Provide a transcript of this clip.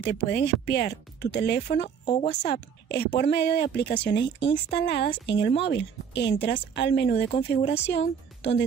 Te pueden espiar tu teléfono o WhatsApp es por medio de aplicaciones instaladas en el móvil. Entras al menú de configuración donde